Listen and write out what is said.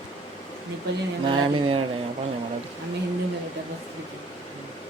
नेपाली नाही. नाही, आम्ही नाही, नेपाळ नाही, मराठी. आम्ही हिंदी नाही बस.